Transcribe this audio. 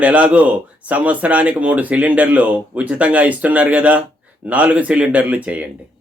ఎలాగో సంవత్సరానికి 3 సిలిండర్లు ఉచితంగా ఇస్తున్నారు కదా, 4 సిలిండర్లు చేయండి.